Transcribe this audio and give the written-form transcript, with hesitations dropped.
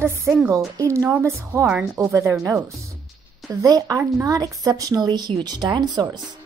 A single enormous horn over their nose. They are not exceptionally huge dinosaurs.